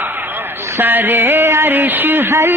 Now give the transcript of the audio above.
सरे अर्श।